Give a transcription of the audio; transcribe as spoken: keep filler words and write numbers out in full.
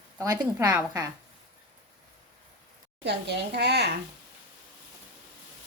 ต้องให้ถึงพราวค่ะ เครื่องแกงค่ะ